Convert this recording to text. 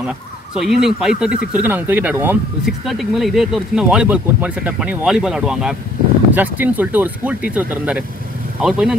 So evening 5:30 6 வரைக்கும் நாங்கள் cricket ஆடுவோம். 6:30க்கு மேலே இதே இடத்துல ஒரு சின்ன வாலிபால் கோர்ட் மாதிரி செட்டப் பண்ணி வாலிபால் ஆடுவாங்க. ஜஸ்டின் சொல்லிட்டு ஒரு ஸ்கூல் டீச்சர் ஒருத்தர் இருந்தார். அவர் போய்.